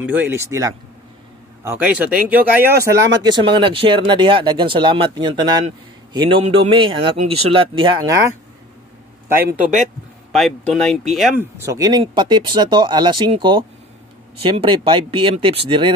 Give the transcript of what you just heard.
Bihoy LSD lang. Okay, so thank you kayo. Salamat kayo sa mga nag-share na diha. Daghang salamat ninyong tanan. Hinumdumi ang akong gisulat diha nga time to bet 5 to 9 PM. So kining patips na to alas 5. Siyempre 5 PM tips dire.